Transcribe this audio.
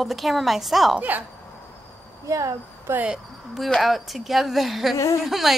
The camera myself. Yeah. Yeah, but we were out together.